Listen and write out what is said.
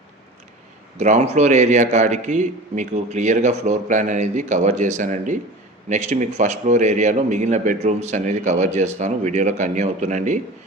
Ground floor area కాడికి మీకు క్లియర్గా ఫ్లోర్ ప్లాన్ అనేది కవర్ చేశానండి. నెక్స్ట్ మీకు ఫస్ట్ ఫ్లోర్ ఏరియాలో మిగిలిన బెడ్రూమ్స్ అనేది కవర్ చేస్తాను. వీడియోలో కంటిన్యూ అవుతుందండి.